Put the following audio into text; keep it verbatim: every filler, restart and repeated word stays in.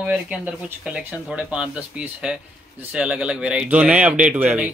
Where के अंदर कुछ कलेक्शन थोड़े पाँच दस पीस है, जिससे अलग अलग वेराइटी जो नए अपडेट हुए अभी।